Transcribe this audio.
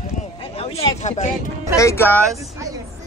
Hey guys.